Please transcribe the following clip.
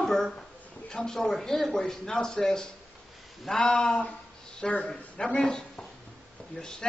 Number comes over here where it now says now serving. That means you're